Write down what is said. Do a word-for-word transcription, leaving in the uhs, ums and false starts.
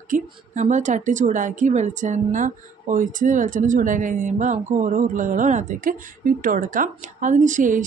നമ്മൾ ചട്ടി ചൂടാക്കി വെളിച്ചെണ്ണ ഒഴിച്ച് വെളിച്ചെണ്ണ ചൂടാക്കി കഴിഞ്ഞ് കഴിയുമ്പോൾ നമുക്ക് ഓരോ ഉരുളകളും അതിനകത്തേക്ക് ഇട്ട് കൊടുക്കാം. അതിന് ശേഷം.